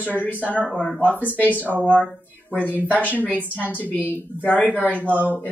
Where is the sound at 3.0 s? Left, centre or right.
Left.